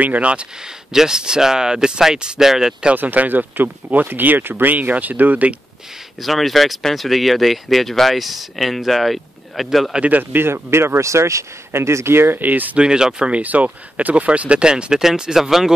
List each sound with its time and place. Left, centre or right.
0.0 s speech: right
0.9 s speech: centre
3.0 s speech: right
6.2 s speech: centre
10.3 s speech: right
12.4 s speech: right
12.7 s speech: right
13.3 s speech: right
14.6 s speech: right